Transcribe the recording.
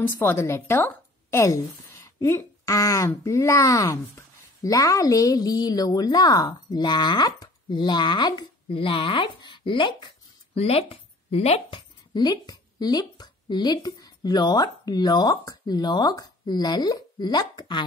For the letter L. L, amp, lamp. La, le, li, lo, la. Lap, lag, lad, lek, let, let, lit, lip, lid, lot, lock, log, lull, luck.